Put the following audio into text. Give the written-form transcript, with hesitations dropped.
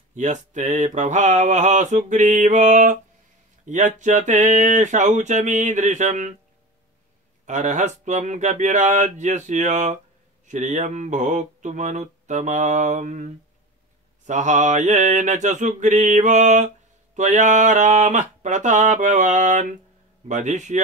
यस्ते प्रभावः सुग्रीव यच्च ते शौचमीदृशम्। अर्हस्त्वं कपिराज्यस्य श्रियं भोक्तुमनुत्तमाम्। सहायेन च सुग्रीव त्वया रामः प्रतापवान्। वधिष्य।